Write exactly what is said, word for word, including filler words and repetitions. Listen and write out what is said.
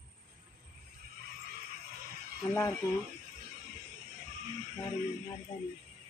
நல்லாயிருக்கும். பாருங்கள், மருதாணி.